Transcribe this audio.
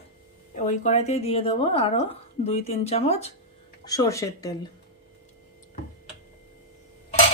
ওই কড়াইতে দিয়ে দেবো আরও 2-3 চামচ সর্ষের তেল।